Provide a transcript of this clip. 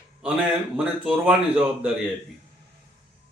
અને મને ચોરવાડની જવાબદારી આપી.